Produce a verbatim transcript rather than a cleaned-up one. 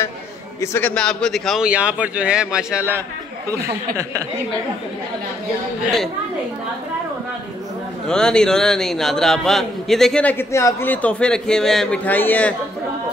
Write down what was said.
इस वक्त मैं आपको दिखाऊं यहाँ पर जो है माशाल्लाह। रोना नहीं, रोना नहीं नादरा आपा। ये देखें ना कितने आपके लिए तोहफे रखे हुए हैं, मिठाई है।